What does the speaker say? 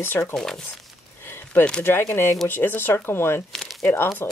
Circle ones. But the dragon egg, which is a circle one, it also